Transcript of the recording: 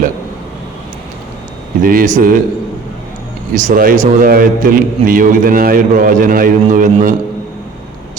Idris Israel സമുദായത്തിൽ നിയോഗിതനായ ഒരു പ്രവാചകനായിരുന്നുവെന്ന്.